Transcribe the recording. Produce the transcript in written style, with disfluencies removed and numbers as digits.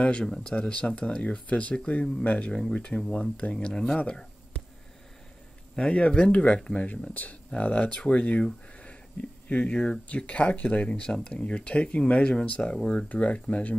Measurements, that is something that you're physically measuring between one thing and another. Now you have indirect measurements. Now that's where you're calculating something. You're taking measurements that were direct measurements.